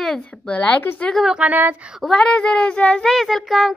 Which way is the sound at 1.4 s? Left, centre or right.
Right.